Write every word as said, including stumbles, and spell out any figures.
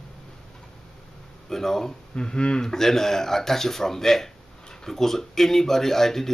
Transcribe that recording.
You know, Mm-hmm. then uh, I touch it from there, because anybody I did.